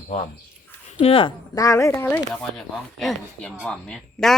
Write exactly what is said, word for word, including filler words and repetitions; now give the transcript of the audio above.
พร้อม เออด่าเลยด่าเลย แล้วก็จะของแข็งมาเตรียมพร้อมไหม ด่า